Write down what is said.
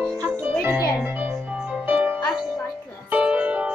Have to wait again. I actually like this.